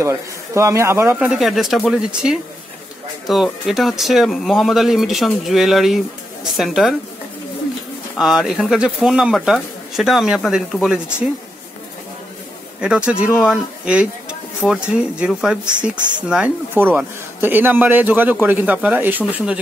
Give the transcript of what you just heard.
পারেন। তো আমি আবার আপনাদেরকে অ্যাড্রেসটা বলে দিচ্ছি। তো এটা হচ্ছে Mohammad Ali imitation jewellery centre. আর এখানকার যে ফোন নাম্বারটা সেটা আমি আপনাদের একটু বলে দিচ্ছি। এটা হচ্ছে 01843056941। তো এই নাম্বারে যোগাযোগ করে কিন্তু আপনারা এই সুন্দর সুন্দর যে